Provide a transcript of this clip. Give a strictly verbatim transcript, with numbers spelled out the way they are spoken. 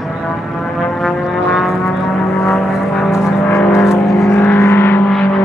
(no speech)